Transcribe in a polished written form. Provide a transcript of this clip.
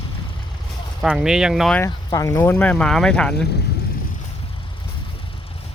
ฝั่งนี้ยังน้อย ฝั่งนู้นไม่มาไม่ทัน